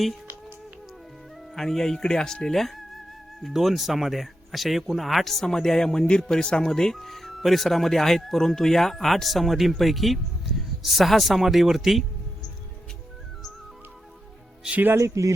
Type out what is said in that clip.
आणि या इकडे असलेल्या दोन समाध्या, अशा एकूण 8 समाध्या या मंदिर परिसरामध्ये आहेत. परंतु या 8 समाधींपैकी 6 समाधीवरती शिलालेख लिहिले.